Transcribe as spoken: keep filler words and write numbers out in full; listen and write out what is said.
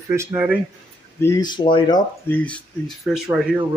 Fish netting. These light up. These, these fish right here.